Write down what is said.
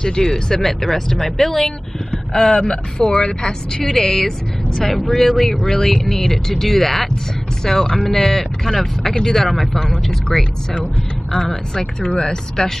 To submit the rest of my billing for the past 2 days. So I really, really need to do that. So I'm gonna I can do that on my phone, which is great. So it's like through a special